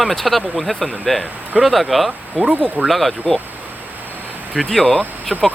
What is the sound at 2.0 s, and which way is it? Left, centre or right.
Speech, right.